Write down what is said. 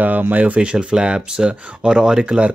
Myofascial flaps or auricular.